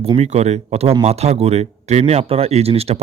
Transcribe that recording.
বমি করে অথবা মাথা ঘোরে, ট্রেনে আপনারা এই জিনিসটা।